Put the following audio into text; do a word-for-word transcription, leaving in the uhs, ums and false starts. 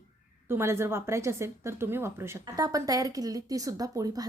तुम्हाला जर वापरायची असेल तर तुम्ही वापरू शकता. आता आपण तयार केलेली ती सुद्धा पोळी.